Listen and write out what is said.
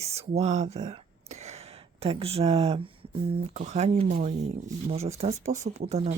Sławy. Także, kochani moi, może w ten sposób uda nam